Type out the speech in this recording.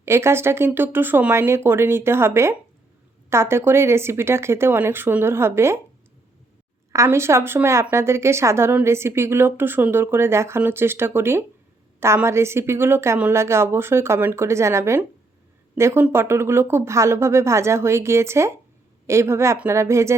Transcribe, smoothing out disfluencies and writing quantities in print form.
এই কাজটা কিন্তু একটু সময় নিয়ে করে নিতে হবে, তাতে করে রেসিপিটা খেতে অনেক সুন্দর হবে। আমি সবসময় আপনাদেরকে সাধারণ রেসিপিগুলো একটু সুন্দর করে দেখানোর চেষ্টা করি। তা আমার রেসিপিগুলো কেমন লাগে অবশ্যই কমেন্ট করে জানাবেন। দেখুন পটলগুলো খুব ভালোভাবে ভাজা হয়ে গিয়েছে। এইভাবে আপনারা ভেজে